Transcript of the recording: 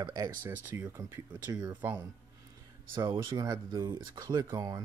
Access to your computer, to your phone. So what you're gonna have to do is click on.